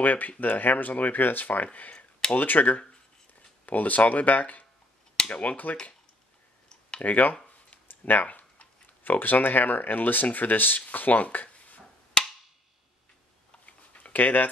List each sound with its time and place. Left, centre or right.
0.0 s speech: left
2.3 s speech: left
7.0 s speech: left
12.2 s percussion: centre
13.7 s a sound: left
14.1 s speech: left